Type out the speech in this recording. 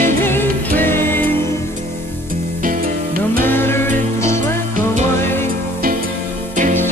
Thing, no matter if it's black or white. It's